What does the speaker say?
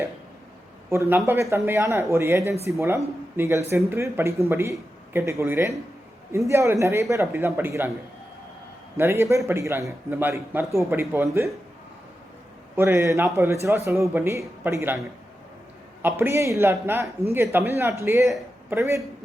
ஒரு நம்பகத்தன்மையான ஒரு ஏஜென்சி மூலம் நீங்கள் சென்று படிக்கும்படி கேட்டுக்கொள்கிறேன். இந்தியாவில் நிறைய பேர் அப்படி தான் படிக்கிறாங்க. நிறைய பேர் படிக்கிறாங்க. இந்த மாதிரி மருத்துவ படிப்பை வந்து ஒரு 40 லட்ச ரூபா செலவு பண்ணி படிக்கிறாங்க. அப்படியே இல்லாட்டினா இங்கே தமிழ்நாட்டிலேயே ப்ரைவேட்.